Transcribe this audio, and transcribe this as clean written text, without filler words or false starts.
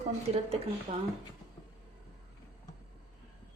ಅಂತಿರುತ್ತೆ ಕಣಪ್ಪ.